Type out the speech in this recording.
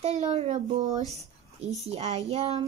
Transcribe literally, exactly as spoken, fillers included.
Telur rebus, isi ayam.